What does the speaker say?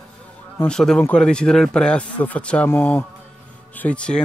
Non so, devo ancora decidere il prezzo, facciamo 600.